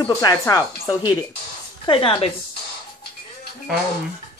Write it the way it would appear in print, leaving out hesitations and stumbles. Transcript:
Superfly Talk. So hit it. Cut it down, baby.